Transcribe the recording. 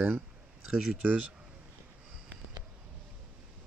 Très juteuse.